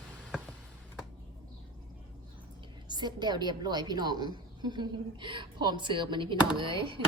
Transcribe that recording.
เสร็จแล้วเรียบร้อยพี่น้อง พร้อมเสิร์ฟมื้อนี้พี่น้องเอ้ย.